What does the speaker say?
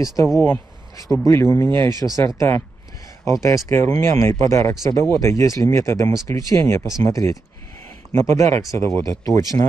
Из того, что были у меня еще сорта алтайская румяна и подарок садовода, если методом исключения посмотреть, на подарок садовода точно.